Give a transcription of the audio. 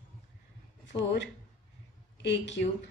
4 a cube.